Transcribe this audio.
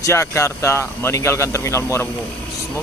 Jakarta meninggalkan Terminal Muara Bungo. Semoga.